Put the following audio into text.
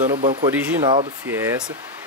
Usando o banco original do Fiesta.